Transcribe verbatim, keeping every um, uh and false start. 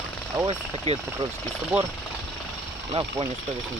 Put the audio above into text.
А ось такий от Покровський собор на фоні сто вісімдесят.